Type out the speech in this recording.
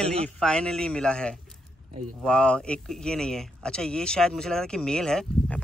Finally मिला है। वाह, एक ये नहीं है। अच्छा ये शायद मुझे लग रहा है कि मेल है।